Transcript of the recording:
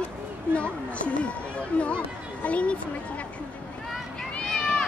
No. Sì. No, all'inizio metti la chiude.